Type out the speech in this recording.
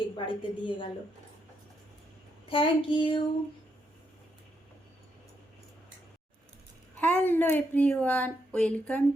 বাড়িতে দিয়ে গেল। Thank you. Hello everyone, welcome.